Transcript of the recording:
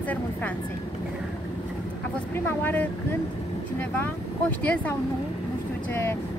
Țărmul Franței. A fost prima oară când cineva, conștient sau nu, nu știu ce.